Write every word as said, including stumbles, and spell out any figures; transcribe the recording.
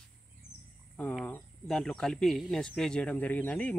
దాంట్లో కలిపి నేను స్ప్రే చేయడం జరిగిందండి.